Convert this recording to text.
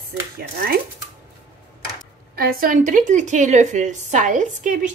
Hier rein. So ein Drittel Teelöffel Salz gebe ich.